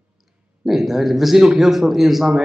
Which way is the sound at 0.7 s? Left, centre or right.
Centre.